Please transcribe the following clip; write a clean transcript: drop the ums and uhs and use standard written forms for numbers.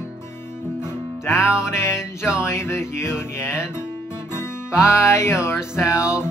Down and join the Union by yourself.